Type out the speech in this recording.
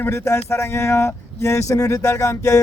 우리 딸 사랑해요. 예수는 우리 딸과 함께.